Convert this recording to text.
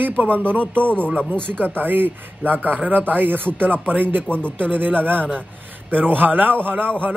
Tipo abandonó todo, la música está ahí, la carrera está ahí, eso usted la aprende cuando usted le dé la gana. Pero ojalá, ojalá, ojalá.